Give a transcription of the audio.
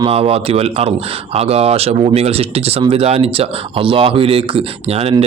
സമാവാതി വൽ അർദ്, ആകാശഭൂമികൾ സൃഷ്ടിച്ച് സംവിധാനിച്ച അള്ളാഹുവിലേക്ക് ഞാൻ എന്റെ